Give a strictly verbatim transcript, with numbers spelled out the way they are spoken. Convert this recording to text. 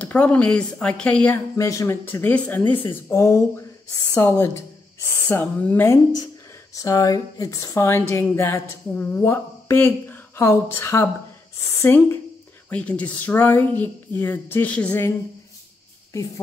The problem is IKEA measurement to this, and this is all solid cement. So it's finding that what big whole tub sink where you can just throw your, your dishes in before.